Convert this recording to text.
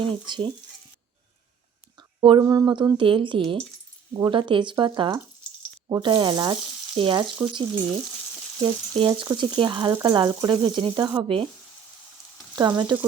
নিচ্ছি। পরিমাণ মতন তেল দিয়ে গোটা তেজপাতা, গোটা এলাচ, পেঁয়াজ কুচি দিয়ে পেঁয়াজ কুচিকে হালকা লাল করে ভেজে নিতে হবে। টমেটো।